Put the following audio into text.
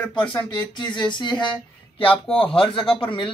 Percent एक चीज़ ऐसी है कि आपको हर जगह पर मिल।